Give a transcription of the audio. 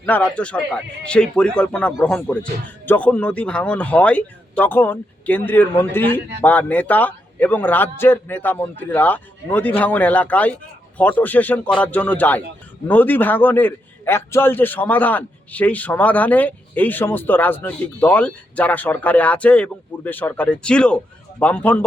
না রাজ্য সরকার সেই পরিকল্পনা গ্রহণ করেছে। যখন নদী ভাঙন হয় তখন কেন্দ্রীয় মন্ত্রী বা নেতা এবং রাজ্যের নেতা মন্ত্রীরা নদী ভাঙন এলাকায় ফটো সেশন করার জন্য যায়। নদী ভাঙনের অ্যাকচুয়াল যে সমাধান, সেই সমাধানে এই সমস্ত রাজনৈতিক দল যারা সরকারে আছে এবং পূর্বে সরকারে ছিল, বামফ্রন্ট।